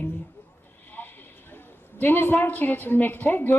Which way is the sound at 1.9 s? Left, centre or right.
Left.